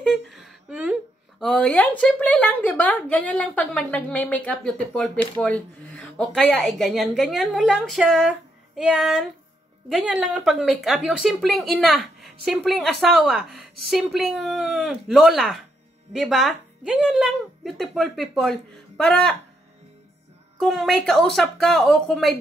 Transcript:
Oh, yan, simple lang, 'di ba? Ganyan lang pag nagme-makeup, beautiful people. O kaya, eh, ganyan-ganyan mo lang siya. Yan. Ganyan lang ang pag-makeup. Yung simpleng ina, simpleng asawa, simpleng lola, 'di ba? Ganyan lang, beautiful people. Para kung may kausap ka o kung may